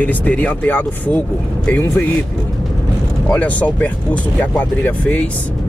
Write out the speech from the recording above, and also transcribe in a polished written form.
Eles teriam ateado fogo em um veículo. Olha só o percurso que a quadrilha fez.